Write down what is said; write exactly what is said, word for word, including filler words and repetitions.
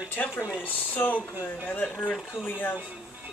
Her temperament is so good. I let her and Cooey have.